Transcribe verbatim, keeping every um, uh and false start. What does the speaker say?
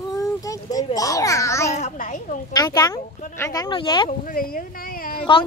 Ai cắn? Ai cắn đôi dép? Con.